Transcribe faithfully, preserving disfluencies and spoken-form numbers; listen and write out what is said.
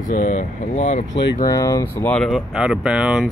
There's a, a lot of playgrounds, a lot of out of bounds.